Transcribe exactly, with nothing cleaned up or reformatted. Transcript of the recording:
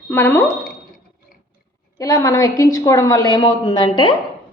మనము ఇలా మనం ఎక్కించుకోవడం వల్ల ఏమవుతుందంటే.